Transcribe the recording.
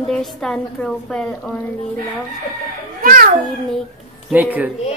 Understand profile only love to see naked. Naked.